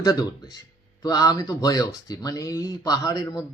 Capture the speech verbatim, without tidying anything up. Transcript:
ওটাতে উঠবে সে। তো আমি তো ভয়ে অস্থির, মানে এই পাহাড়ের মধ্যে।